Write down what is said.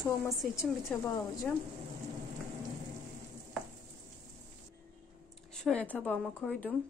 Soğuması için bir tabağa alacağım. Şöyle tabağıma koydum.